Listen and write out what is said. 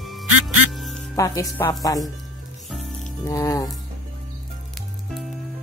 Pakis papan. Nah.